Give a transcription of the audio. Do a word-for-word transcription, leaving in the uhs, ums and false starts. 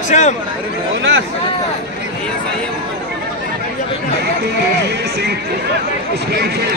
Doctor Rajveer Singh Springfield.